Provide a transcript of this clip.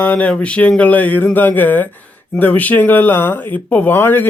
விஷயங்கள்ல இருந்தாங்க. இந்த விஷயங்களெல்லாம் இப்போ வாழுக.